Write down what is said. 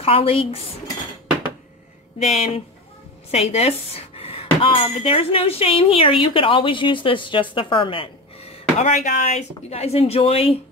Colleagues, then say this. But there's no shame here. You could always use this just to ferment. All right, guys. You guys enjoy.